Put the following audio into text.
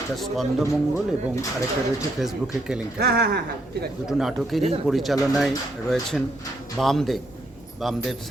একটা স্কন্দমঙ্গল এবং আরেকটা রয়েছে ফেসবুকে কেলেঙ্কারি। দুটো নাটকেরই পরিচালনায় রয়েছেন বামদেব।